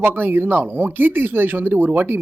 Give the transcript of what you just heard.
பக்கம் இருந்தாலும் கீர்த்தி சுரேஷ் வந்துட்டு ஒரு வாட்டி.